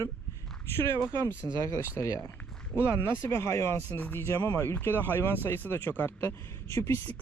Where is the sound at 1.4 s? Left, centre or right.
Right.